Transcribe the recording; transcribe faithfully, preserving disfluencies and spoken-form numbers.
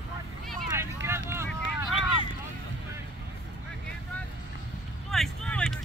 Boys, forward.